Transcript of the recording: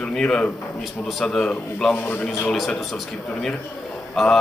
Turnira. Mi smo do sada uglavnom organizovali Svetosavski turnir, a